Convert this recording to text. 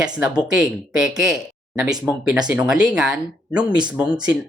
Na buking, peke, na mismong pinasinungalingan nung mismong.